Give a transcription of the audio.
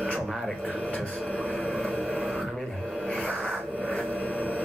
Traumatic, just, I mean.